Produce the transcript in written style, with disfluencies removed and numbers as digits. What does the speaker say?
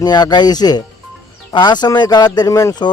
આગાહી છે. આ સમયગાળા દરમિયાન.